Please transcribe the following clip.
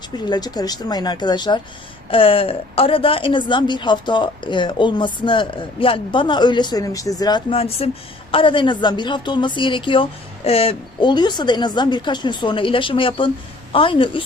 Hiçbir ilacı karıştırmayın arkadaşlar. Arada en azından bir hafta olmasını, yani bana öyle söylemişti ziraat mühendisim. Arada en azından bir hafta olması gerekiyor. Oluyorsa da en azından birkaç gün sonra ilaçlama yapın. Aynı üst